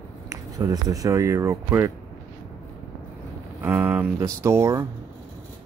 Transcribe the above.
So just to show you real quick, the store.